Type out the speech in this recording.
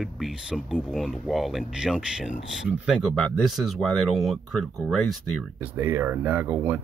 Be some boo-boo on the wall injunctions. Think about this is why they don't want critical race theory. Is they are not going to want